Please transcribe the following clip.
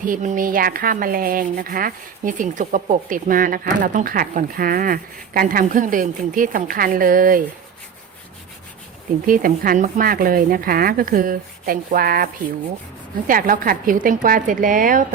ทีมันมียาฆ่าแมลงนะคะ มีสิ่งสกปรกติดมานะคะ เราต้องขัดก่อนค่ะ การทำเครื่องดื่มสิ่งที่สำคัญเลย สิ่งที่สำคัญมากๆเลยนะคะ ก็คือแตงกวาผิว หลังจากเราขัดผิวแตงกวาเสร็จแล้ว